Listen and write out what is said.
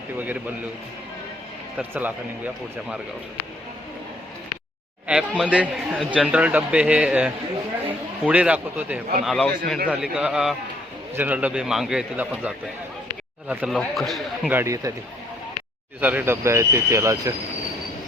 वगैरे बनले होते. तर चला, आता निघूया पुढच्या मार्गावर. ॲपमध्ये जनरल डबे हे पुढे दाखवत होते, पण अनाऊन्समेंट झाली का जनरल डबे मागे येतील. आपण जातोय. चला तर लवकर, गाडी येत आहे. ते सारे डबे आहेत ते तेलाचे.